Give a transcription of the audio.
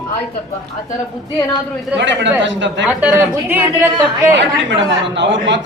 ಆಯ್ತಪ್ಪ, ಆ ತರ ಬುದ್ಧಿ ಏನಾದ್ರೂ ಇದ್ರೆ ನೋಡಿ ಮೇಡಮ್, ತಪ್ಪೆ. ತಹಶೀಲ್ದಾರ್, ಆ ತರ ಬುದ್ಧಿ ಇದ್ರೆ ತಪ್ಪೆ. ಮಾಡ್ಬಿಡಿ ಮೇಡಮ್ ಅವರನ್ನ, ಅವ್ರು ಮಾತ್ರ.